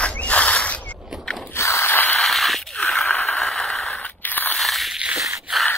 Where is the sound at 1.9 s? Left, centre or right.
Left.